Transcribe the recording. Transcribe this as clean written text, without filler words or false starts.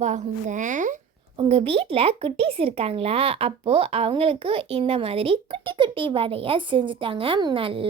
ஆகுங்க. உங்கள் வீட்டில் குட்டீஸ் இருக்காங்களா? அப்போது அவங்களுக்கு இந்த மாதிரி குட்டி குட்டி வடையாக செஞ்சுட்டாங்க. நல்லா.